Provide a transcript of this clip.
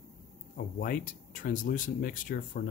A white translucent mixture for